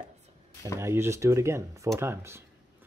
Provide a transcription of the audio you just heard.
And now you just do it again, 4 times.